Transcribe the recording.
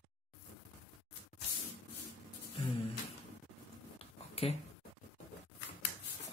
Okay.